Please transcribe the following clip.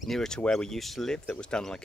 Nearer to where we used to live that was done like